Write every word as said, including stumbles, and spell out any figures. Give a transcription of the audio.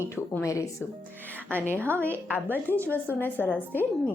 મીઠું ઉમેરીશું અને હવે આ બધી જ વસ્તુને સરસથી.